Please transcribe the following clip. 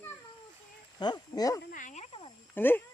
ആ എന്ത്?